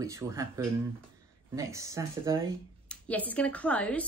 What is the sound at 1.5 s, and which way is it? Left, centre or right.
Speech, centre.